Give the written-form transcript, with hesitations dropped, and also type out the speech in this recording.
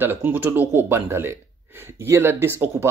Le, kunkuto dookuwo banta le. I ye i la disoccupation.